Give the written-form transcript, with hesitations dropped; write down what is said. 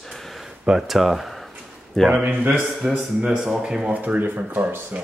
But yeah. But I mean, this, this, and this all came off three different cars, so.